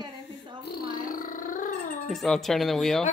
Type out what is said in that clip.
He's all turning the wheel.